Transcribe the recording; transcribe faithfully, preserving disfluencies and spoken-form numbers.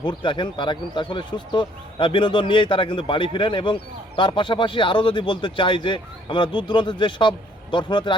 ঘুরতে আসেন তারা কিন্তু আসলে সুস্থ আহ, বিনোদন নিয়েই তারা কিন্তু বাড়ি ফিরেন। এবং তার পাশাপাশি আরও যদি বলতে চাই যে আমরা দূর দূরান্তের যেসব দর্শনার্থী।